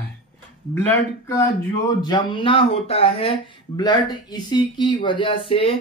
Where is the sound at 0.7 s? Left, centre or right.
Centre.